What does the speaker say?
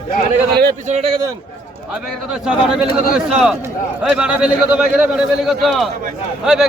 পিছনে টাকা দেন। ওই ব্যাগের কত? বাড়া বেলি কত? ওই বাড়া বেলি কত? ব্যাগের বাড়া বেলি কত? ওই।